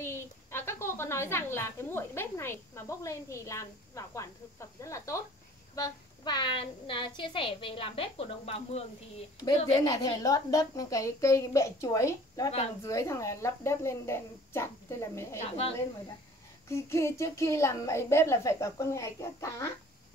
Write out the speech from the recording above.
Thì các cô có nói rằng là cái muội bếp này mà bốc lên thì làm bảo quản thực phẩm rất là tốt. Vâng, và chia sẻ về làm bếp của đồng bào Mường thì bếp dưới này thì phải lót đất những cái cây cái bệ chuối lót đằng dưới, xong là lắp đất lên đèn chặt, thế là mới ấy lên rồi đó. Trước khi làm ấy bếp là phải có con cái cá.